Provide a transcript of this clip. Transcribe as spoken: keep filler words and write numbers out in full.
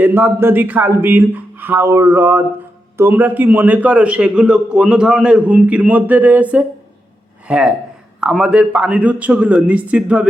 নদ নদী, খাল বিল, হাওর, হ্রদ, তোমরা কি মনে করো সেগুলো কোনো ধরনের হুমকির মধ্যে রয়েছে? হ্যাঁ, আমাদের পানির উৎসগুলো নিশ্চিতভাবে।